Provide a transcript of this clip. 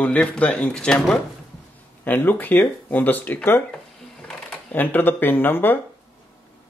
Lift the ink chamber and look here on the sticker, enter the pin number.